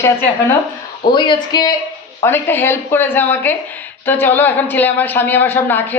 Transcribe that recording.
আছে এখনো, ওই আজকে অনেকটা হেল্প করেছে আমাকে। তো চলো এখন ছেলে আমার স্বামী আমার সব না খেয়ে।